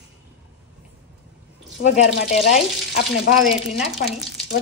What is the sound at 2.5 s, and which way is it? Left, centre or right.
Frying, left.